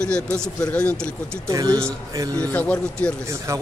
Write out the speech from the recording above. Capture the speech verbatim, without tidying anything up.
De peso super gallo entre el Cotito el, Ruiz el, y el Jaguar Gutiérrez. El Jaguar.